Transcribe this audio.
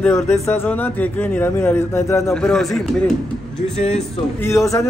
Vendedor de esta zona tiene que venir a mirar esta entrada. No, pero sí, miren, yo hice esto. Y 2 años.